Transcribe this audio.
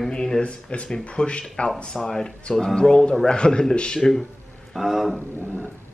Mean is it's been pushed outside, so it's rolled around in the shoe. Oh, yeah.